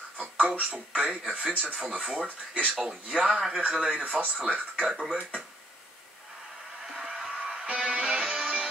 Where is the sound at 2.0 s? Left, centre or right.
Right.